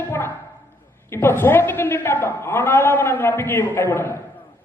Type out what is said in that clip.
போனான். இப்ப சோத்துக்கும் திண்டாட்டம். ஆனாலும் அவன் அந்த நம்பிக்கையை கைவிடல.